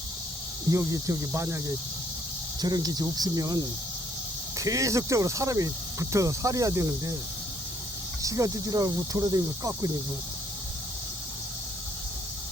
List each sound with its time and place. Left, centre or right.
0.7 s speech: centre
8.2 s speech: centre